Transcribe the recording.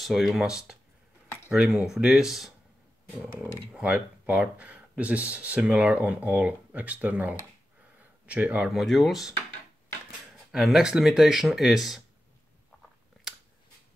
So you must remove this high part. This is similar on all external JR modules. And next limitation is